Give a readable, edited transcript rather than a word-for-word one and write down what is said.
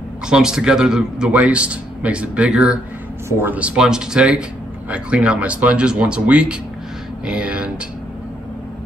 Clumps together the waste, makes it bigger for the sponge to take. I clean out my sponges once a week, and